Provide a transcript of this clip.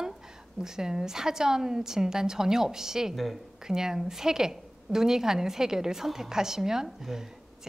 무슨 사전 진단 전혀 없이 그냥 세 개, 눈이 가는 세 개를 선택하시면 이제